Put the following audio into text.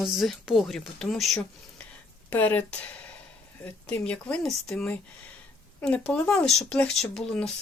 З погрібу, тому що перед тим, як винести, ми не поливали, щоб легше було носити.